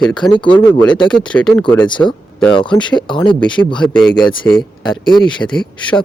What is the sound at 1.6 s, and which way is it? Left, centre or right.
Speech, centre.